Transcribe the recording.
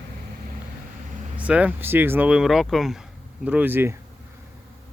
Все, всіх з Новим роком, друзі.